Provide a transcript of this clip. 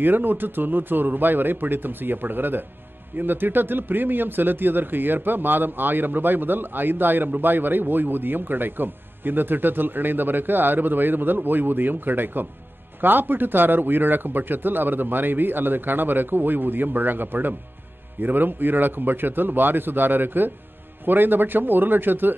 291 ரூபாய் வரை பிடித்தம் செய்யப்படுகிறது. இந்த திட்டத்தில் பிரீமியம் செலுத்தியதற்கு ஏற்ப மாதம் 1000 ரூபாய் முதல் 5000 ரூபாய் வரை ஓய்வூதியம் கிடைக்கும். இந்த திட்டத்தில் இணைந்தவருக்கு 60 வயது முதல் ஓய்வூதியம் கிடைக்கும். காப்பீட்டுதாரர் உயிரிழக்கும் பட்சத்தில் அவரது மனைவி அல்லது கணவருக்கு ஓய்வூதியம் வழங்கப்படும். இருவரும் உயிரிழக்கும் பட்சத்தில் வாரிசுதாரருக்கு குறைந்தபட்சம் 1 லட்சத்து